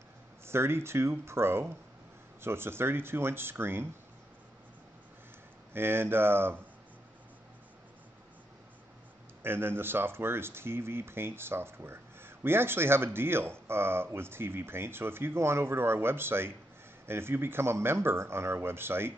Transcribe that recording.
32 Pro. So it's a 32-inch screen. And then the software is TVPaint software. We actually have a deal with TVPaint. So if you go on over to our website, and if you become a member on our website,